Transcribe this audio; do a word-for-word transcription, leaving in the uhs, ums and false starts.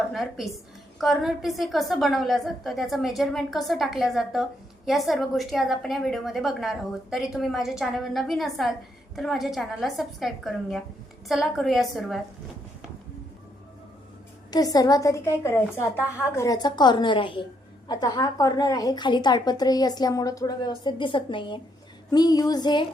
Corner piece corner piece हे कसं बनवलं जातं, त्याचं मेजरमेंट कसं टाकलं जातं, या सर्व गोष्टी आज आपण या व्हिडिओमध्ये बघणार आहोत. तरी तुम्ही माझ्या चॅनलवर नवीन असाल तर माझ्या चॅनलला सबस्क्राईब करून घ्या. चला करूया सुरुवात. तर सर्वात आधी काय करायचं, आता हा घराचा कॉर्नर आहे. आता हा कॉर्नर आहे, खाली ताडपत्रही असल्यामुळं थोडं व्यवस्थित दिसत नाही आहे. मी यूज हे.